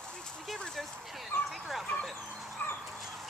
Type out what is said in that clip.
We gave her a dose of candy. Take her out for a bit.